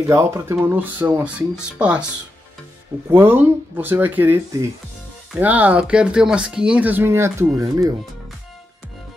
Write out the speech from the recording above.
Legal para ter uma noção assim de espaço. O quão você vai querer ter. Ah, eu quero ter umas 500 miniaturas, meu.